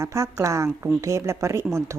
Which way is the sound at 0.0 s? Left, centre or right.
Right.